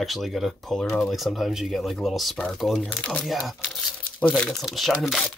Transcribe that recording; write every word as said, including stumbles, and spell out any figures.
Actually got a pull or not. Like sometimes you get like a little sparkle and you're like, oh yeah, look, I got something shining back.